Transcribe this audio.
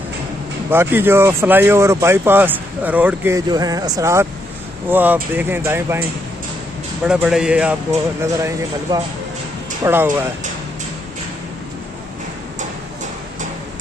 बाकी जो flyover bypass road के जो हैं असरात वो आप देखें, दाएं बाएं बड़े बड़े ये आपको नज़र आएंगे, मलबा पड़ा हुआ है।